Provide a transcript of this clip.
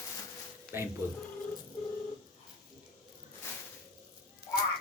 Line போகுது.